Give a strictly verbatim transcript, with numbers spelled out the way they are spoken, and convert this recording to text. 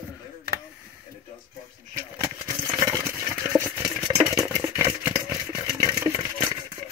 Air down, and it does spark some showers.